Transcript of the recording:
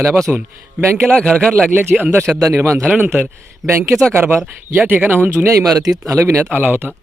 झाल्यापासून बँकेला घरघर लागल्याची अंधश्रद्धा निर्माण झाल्यानंतर बँकेचा कारभार या ठिकाणाहून जुन्या इमारतीत हलविण्यात आला होता.